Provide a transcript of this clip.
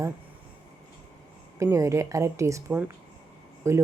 പിന്നെ ഒരു അര ടീസ്പൂൺ.